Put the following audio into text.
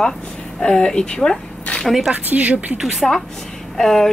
Et puis voilà, on est parti, je plie tout ça.